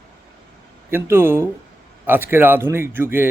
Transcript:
কিন্তু আজকের আধুনিক যুগে।